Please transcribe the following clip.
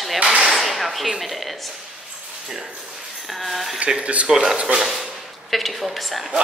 I want to see how humid it is. Yeah. You click, just scroll down, scroll down. 54%.